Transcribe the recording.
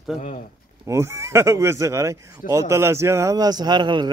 Ha. O'zi qarang, oltalasi ham hammasi har xil.